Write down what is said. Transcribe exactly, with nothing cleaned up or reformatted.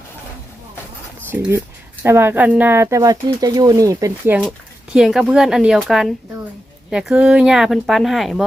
ชีวิต แต่ว่าอันนาแต่ว่าที่จะอยู่นี่เป็นเทียงเทียงกับเพื่อนอันเดียวกัน โดย แต่คือย่าเพิ่นปันให้บ่